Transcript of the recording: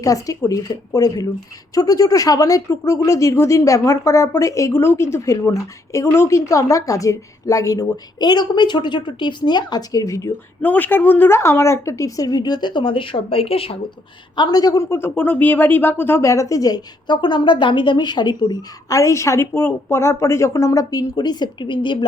কাজটি করে ফেলুন। ছোটো ছোটো সাবানের টুকরোগুলো দীর্ঘদিন ব্যবহার করার পরে এগুলোও কিন্তু ফেলবো না, এগুলোও কিন্তু আমরা কাজে লাগিয়ে নেবো। এইরকমই ছোটো ছোটো টিপস নিয়ে আজকের ভিডিও। নমস্কার বন্ধুরা, আমার একটা টিপসের ভিডিওতে তোমাদের সবাইকে স্বাগত। আমরা যখন কোনো বিয়েবাড়ি বা কোথাও বেড়াতে যাই তখন আমরা দামি দামি শাড়ি পরি, আর এই শাড়ি পরার পরে যখন আমরা পিন করি, সেফটি পিন দিয়ে।